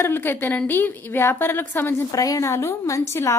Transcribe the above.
వ్యాపారులకైతేనండి వ్యాపారాలకు సంబంధించిన ప్రయాణాలు మంచి లాభ.